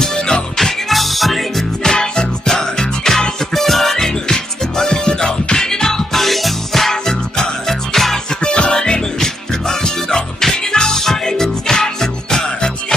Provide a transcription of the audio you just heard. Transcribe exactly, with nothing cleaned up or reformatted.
Dollar.